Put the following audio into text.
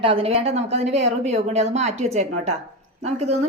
അതിന് വേണ്ട, നമുക്കതിന് വേറെ ഉപയോഗമുണ്ട്, അത് മാറ്റി വെച്ചേക്കണം കേട്ടോ. നമുക്കിതൊന്ന്.